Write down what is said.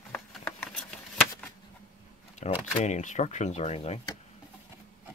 I don't see any instructions or anything.